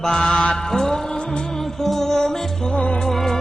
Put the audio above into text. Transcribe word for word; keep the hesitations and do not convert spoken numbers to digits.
บาทองค์ภูมิพล